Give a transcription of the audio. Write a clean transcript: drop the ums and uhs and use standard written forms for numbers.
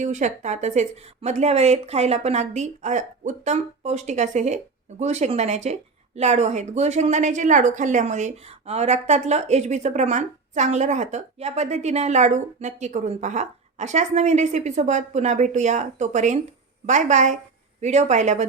देऊ शकता. तसेच मधल्या वेळेत खायला पण अगदी उत्तम पौष्टिक असे हे गुळ शेंगदाण्याचे लाडू आहेत. गुळ शेंगदाण्याचे लाडू खाल्ल्यामुळे रक्तातलं HBचं प्रमाण चांगलं राहतं. या पद्धतीनं लाडू नक्की करून पहा. अशाच नवीन रेसिपीसोबत पुन्हा भेटूया. तोपर्यंत bye bye. Video पाहिल्याबद्दल.